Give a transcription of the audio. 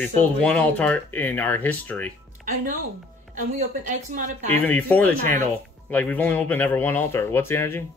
We pulled one alt art in our history. I know. And we opened X amount of packs. Even before the channel. Like, we've only opened ever one alt art. What's the energy?